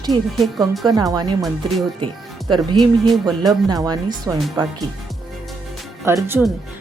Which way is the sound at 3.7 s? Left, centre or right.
Centre.